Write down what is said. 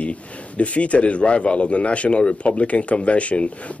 Defeated his rival of the National Republican Convention,